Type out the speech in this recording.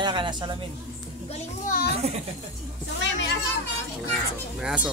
Kaya ka na salamin. Galing mo ah. So ngayon may aso. May aso. May aso.